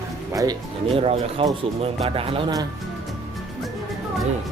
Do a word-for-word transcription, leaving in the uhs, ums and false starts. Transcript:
ไว้ตอนนี้เราจะเข้าสู่เมืองบาดาลแล้วนะ นี่